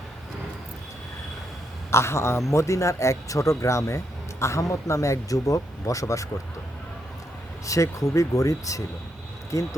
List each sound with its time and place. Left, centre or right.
1.9 s a man's voice: left
7.7 s speech: left